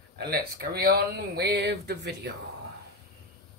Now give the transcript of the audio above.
And let's carry on with the video.